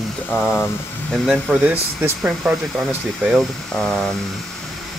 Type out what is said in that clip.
And then for this print project honestly failed.